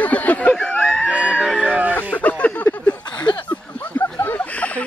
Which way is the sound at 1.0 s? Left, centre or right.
Centre.